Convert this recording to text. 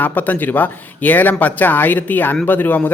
45 രൂപ. ഏലം പച്ച 1050 രൂപ മുതൽ.